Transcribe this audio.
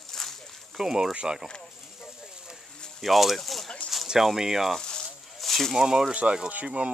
Cool motorcycle. Y'all that tell me, shoot more motorcycles, shoot more.